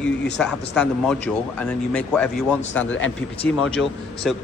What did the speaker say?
You have the standard module and then you make whatever you want, standard MPPT module. So